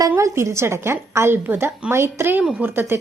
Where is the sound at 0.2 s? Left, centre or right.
Right.